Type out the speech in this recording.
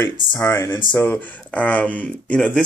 Sign. And so, you know, this